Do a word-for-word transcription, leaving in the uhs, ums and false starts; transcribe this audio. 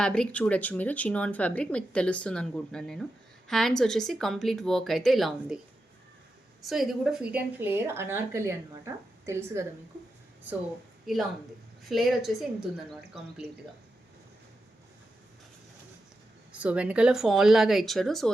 Fabric చూడొచ్చు మీరు, chinon fabric మీకు తెలుస్తుంది అనుకుంటున్నాను నేను. హ్యాండ్స్ వచ్చేసి కంప్లీట్ వర్క్ అయితే ఇలా ఉంది. సో ఇది కూడా feet and flare Anarkali అనమాట, తెలుసు కదా మీకు. సో ఇలా ఉంది, ఫ్లేర్ వచ్చేసి ఇంత ఉందన్నమాట కంప్లీట్గా. సో వెనకాల ఫాల్ లాగా ఇచ్చారు. సో.